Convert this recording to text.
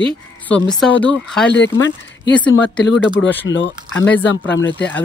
So miss అవ్వదు, highly recommend. ఈ cinema Telugu dubbed వర్షన్లో Amazon ప్రైమ్లో అయితే.